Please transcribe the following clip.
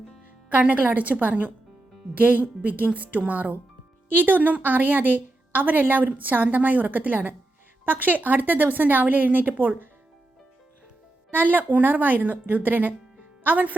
കണ്ണുകൾ അടച്ചു പറഞ്ഞു, "Game begins tomorrow." ഇതൊന്നും അറിയാതെ അവരെല്ലാവരും ശാന്തമായ ഉറക്കത്തിലാണ്. പക്ഷേ അടുത്ത ദിവസം രാവിലെ എഴുന്നേറ്റപ്പോൾ നല്ല ഉണർവായിരുന്നു രുദ്രന്. അവൻ.